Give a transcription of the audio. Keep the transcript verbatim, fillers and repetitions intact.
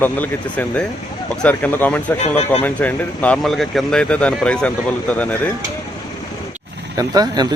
వందలకి ఇచ్చేసింది. ఒకసారి కింద కామెంట్ సెక్షన్లో కామెంట్ చేయండి, నార్మల్గా కింద అయితే దాని ప్రైస్ ఎంత పలుకుతుంది అనేది. ఎంత ఎంత?